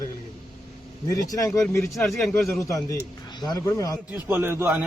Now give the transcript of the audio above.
మీరు ఇచ్చిన అర్జీకి ఎంక్వైరీ జరుగుతుంది. దానికి కూడా మేము తీసుకోలేదు అని.